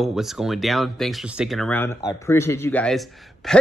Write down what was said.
What's going down? Thanks for sticking around. I appreciate you guys.